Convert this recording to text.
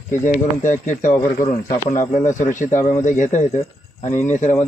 की जेणेकरून त्या किटचा वापर करून सापांना आपल्याला सुरक्षित ताब्यामध्ये घेता येतं आणि निसर्गामध्ये.